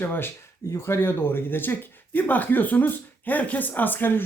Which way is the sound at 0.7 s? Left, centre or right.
Left.